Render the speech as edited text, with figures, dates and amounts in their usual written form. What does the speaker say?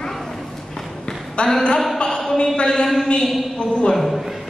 Tanan rappa'komi talingammi, o Puang.